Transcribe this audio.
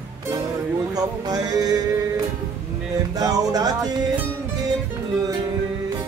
Đời vui không hay, niềm đau đã chín kiếp người.